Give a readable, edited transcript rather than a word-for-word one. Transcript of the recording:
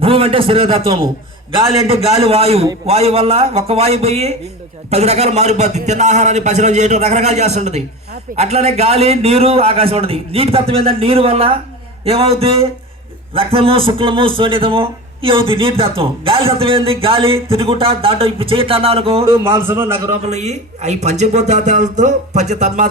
భూమి అంటే శరీరతత్వము, గాలి అంటే గాలి వాయువు, వాయువు వల్ల ఒక వాయువు పోయి 10 రకాలు మారిపోద్ది. తిన్న ఆహారాన్ని పచనం చేయడం రకరకాలు చేస్తుంటది. అట్లనే గాలి, నీరు, ఆకాశం ఉంటుంది. నీటి తత్వం ఏంటంటే నీరు వల్ల ఏమవుద్ది? రక్తము, శుక్లము, శోణితము ఇవి అవుద్ది నీటి తత్వం. గాలి తత్వం ఏంది? గాలి తిరుగుట దాంట్లో ఇప్పుడు చేయట్లా అన్నా అనుకో, మాంసము నగరూపంలో అవి పంచభూతాలతో పంచతన్మాత్రలు.